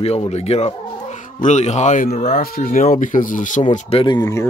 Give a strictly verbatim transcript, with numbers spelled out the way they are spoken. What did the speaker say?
Be able to get up really high in the rafters now because there's so much bedding in here.